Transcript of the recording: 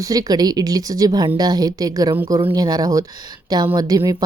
दुसरीकडे इडलीचं जे भांडं आहे ते गरम करून घेणार आहोत. त्यामध्ये मी